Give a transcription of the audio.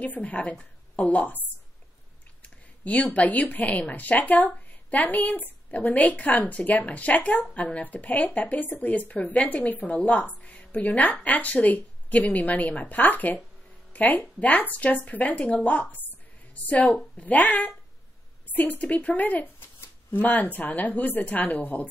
You from having a loss. By you paying my shekel, that means that when they come to get my shekel, I don't have to pay it. That basically is preventing me from a loss. But you're not actually giving me money in my pocket, okay? That's just preventing a loss. So that seems to be permitted. Montana, who's the Tana who holds